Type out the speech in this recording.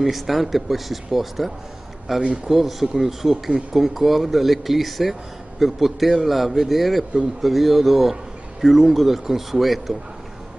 Un istante, poi si sposta, ha rincorso con il suo Concorde l'eclisse per poterla vedere per un periodo più lungo del consueto.